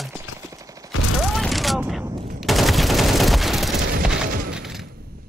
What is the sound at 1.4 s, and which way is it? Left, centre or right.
Fusillade, centre.